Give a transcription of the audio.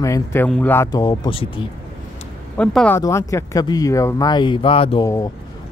Un lato positivo. Ho imparato anche a capire, ormai vado